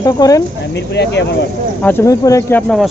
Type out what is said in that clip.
করেন? মিরপুরে একই আমার বাসা। আচ্ছা, মিরপুরে কি আপনার বাসা?